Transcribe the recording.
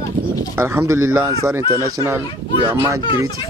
Alhamdulillah, Ansar International, we are much grateful.